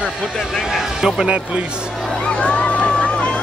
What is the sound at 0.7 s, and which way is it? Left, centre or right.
Speech, centre.